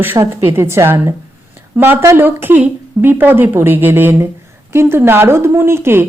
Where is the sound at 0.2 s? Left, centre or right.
Right.